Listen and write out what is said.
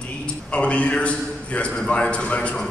Over the years, he has been invited to lecture on